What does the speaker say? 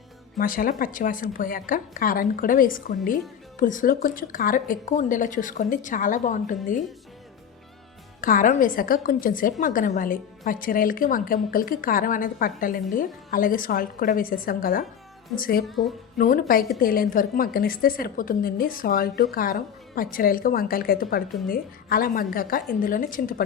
మసాలా పచ్చివాసన పోయాక కారాన్ని కూడా వేసుకోండి. పులుసులో కొంచెం కారం ఎక్కువ ఉండేలా చూసుకోండి, చాలా బాగుంటుంది. కారం వేసాక కొంచెం సేపు మగ్గనివ్వాలి. పచ్చిరొయ్యలకి వంకాయ ముక్కలకి కారం అనేది పట్టాలండి. అలాగే సాల్ట్ కూడా వేసేసాం కదా. కొంచెంసేపు నూనె పైకి తేలేంత వరకు మగ్గనిస్తే సరిపోతుందండి. సాల్ట్ కారం పచ్చిరొయ్యలకి వంకాయలకి అయితే పడుతుంది. అలా మగ్గాక ఇందులోనే చింతపండు.